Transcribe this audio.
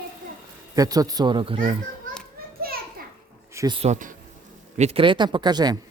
540 гривень. 600. Відкрита, покажи.